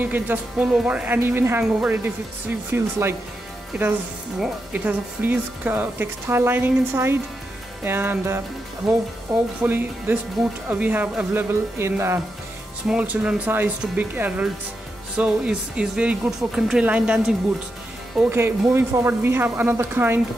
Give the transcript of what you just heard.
You can just pull over and even hang over it if it feels like. It has a fleece textile lining inside, and hopefully this boot we have available in small children size to big adults. So is very good for country line dancing boots. Okay, moving forward, we have another kind.